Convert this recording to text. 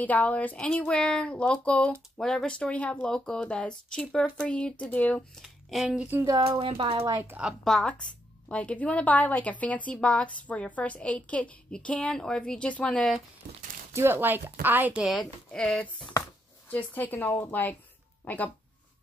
Anywhere local, whatever store you have local that's cheaper for you to do. And you can go and buy like a box. Like if you want to buy like a fancy box for your first aid kit, you can. Or if you just want to do it like I did, it's just take an old like a